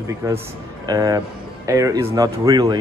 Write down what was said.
Because air is not really.